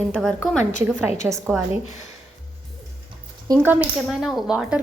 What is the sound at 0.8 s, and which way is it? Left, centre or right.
Speech, centre.